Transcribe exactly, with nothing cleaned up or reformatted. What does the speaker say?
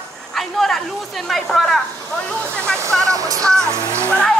I know that losing my brother or losing my father was hard, but I